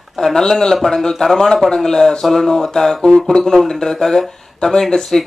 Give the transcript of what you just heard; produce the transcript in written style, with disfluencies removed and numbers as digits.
நல்ல நல்ல படங்கள், தரமான படங்களை சொல்லணும், கொடுக்கணும் அப்படின்றதுக்காக தமிழ் இண்டஸ்ட்ரி.